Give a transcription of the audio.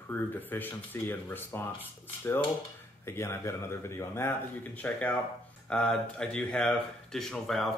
Improved efficiency and response still. Again, I've got another video on that that you can check out. I do have additional valve